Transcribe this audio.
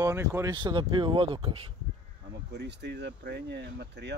Oni koriste da piju vodu, kažu. Ama koriste i za prenje materijal.